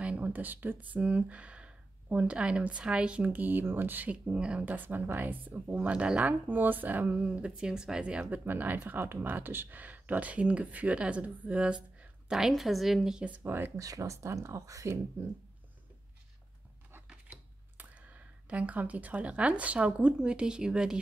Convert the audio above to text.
Einen unterstützen und einem Zeichen geben und schicken, dass man weiß, wo man da lang muss, beziehungsweise ja, wird man einfach automatisch dorthin geführt. Also du wirst dein persönliches Wolkenschloss dann auch finden. Dann kommt die Toleranz. Schau gutmütig über die